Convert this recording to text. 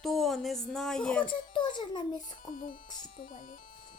Хто не знає. Похоже, тоже на мисс Клук, что ли.